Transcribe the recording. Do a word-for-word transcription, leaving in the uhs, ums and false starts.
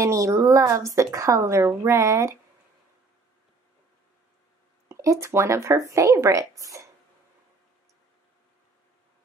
Minnie loves the color red. It's one of her favorites.